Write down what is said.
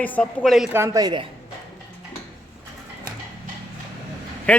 ಸೊಪ್ಪುಗಳು ಇಲ್ಲಿ ಕಾಣ್ತಾ ಇದೆ.